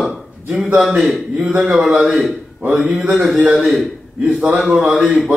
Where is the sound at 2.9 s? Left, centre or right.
Right.